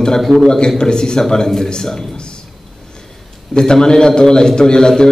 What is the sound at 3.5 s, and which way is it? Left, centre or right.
A man's voice, left.